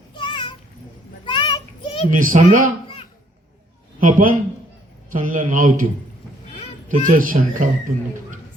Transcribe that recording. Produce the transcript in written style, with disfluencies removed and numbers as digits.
तुम्ही सांगा, आपण चांगलं नाव देऊ, त्याच्यात शंका आपण नको.